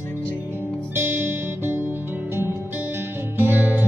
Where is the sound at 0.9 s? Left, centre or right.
Right.